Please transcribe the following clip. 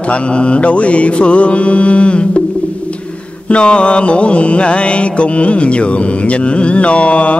Thành đối phương. Nó muốn ai cũng nhường nhịn nó.